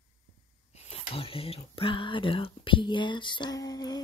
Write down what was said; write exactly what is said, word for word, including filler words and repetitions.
A little product P S A.